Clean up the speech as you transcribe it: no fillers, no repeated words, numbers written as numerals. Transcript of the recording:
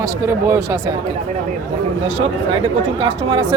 মাস করে বয়স আছে আর কি। দেখেন দর্শক, সাইডে প্রচুর কাস্টমার আছে।